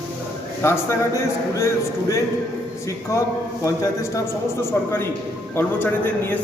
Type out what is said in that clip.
রাস্তাঘাটে স্কুলের স্টুডেন্ট, শিক্ষক, পঞ্চায়েতের স্টাফ, সমস্ত সরকারি কর্মচারীদের নিয়ে।